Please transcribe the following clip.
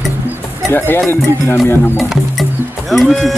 Yɛ de ne fifi na mmea nam hɔ. Ɛyi ne fifi.